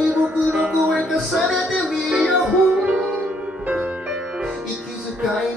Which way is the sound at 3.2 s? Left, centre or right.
Right.